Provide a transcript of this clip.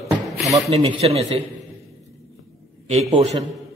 हम अपने मिक्सचर में से एक पोर्शन।